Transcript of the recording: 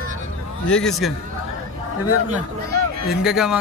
ये किसके? ये भी अपने। इनका क्या मांग?